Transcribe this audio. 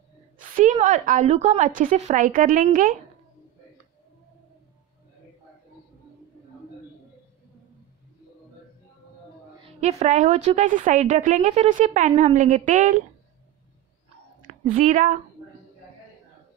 सीम और आलू को हम अच्छे से फ्राई कर लेंगे। ये फ्राई हो चुका है, इसे साइड रख लेंगे। फिर उसी पैन में हम लेंगे तेल, ज़ीरा,